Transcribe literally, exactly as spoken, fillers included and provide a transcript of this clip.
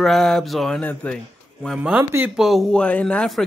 Arabs or anything. When my people who are in Africa.